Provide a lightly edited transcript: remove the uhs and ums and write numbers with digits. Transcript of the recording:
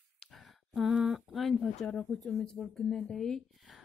Այն վաճառողությունից, որ գնել էի,